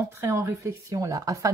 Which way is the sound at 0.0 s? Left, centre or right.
Right.